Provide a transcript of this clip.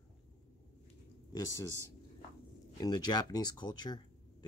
This is, in the Japanese culture,